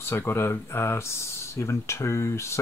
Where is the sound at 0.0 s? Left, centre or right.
Left.